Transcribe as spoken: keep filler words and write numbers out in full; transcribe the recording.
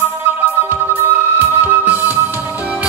(no speech)